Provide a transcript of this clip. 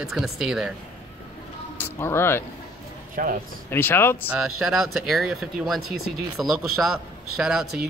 It's gonna stay there. All right. Shout outs. Any shout outs? Shout out to Area 51 TCG. It's the local shop. Shout out to you.